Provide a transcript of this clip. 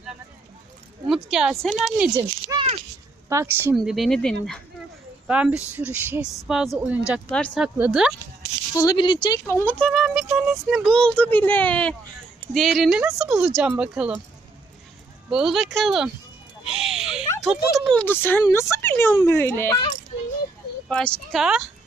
Umut, gelsene anneciğim. Bak şimdi beni dinle. Ben bir sürü şey, bazı oyuncaklar sakladım. Bulabilecek mi? Umut hemen bir tanesini buldu bile. Diğerini nasıl bulacağım bakalım. Bul bakalım. Topu da buldu. Sen nasıl biliyorsun böyle? Başka?